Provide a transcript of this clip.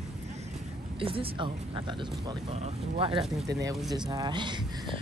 Is this, oh, I thought this was volleyball. Why did I think the net was this high?